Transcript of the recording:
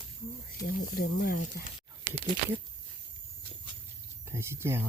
เสียงเริ่มมาแล้วจ้ะ เก็บเก็บเก็บ ไข่ชี้แจง